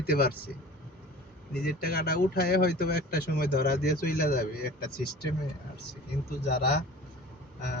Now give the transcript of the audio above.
পারছে, নিজের টাকাটা উঠায় হয়তো একটা সময় ধরা দিয়ে চইলা যাবে, একটা সিস্টেমে আসছে। কিন্তু যারা